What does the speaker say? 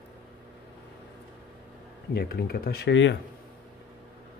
E a clínica tá cheia.